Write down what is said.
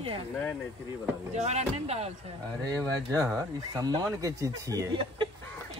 नहीं नहीं, फ्री वाला। जहर नहीं डालल छै। अरे भाई जहर ई सम्मान के चीज छियै।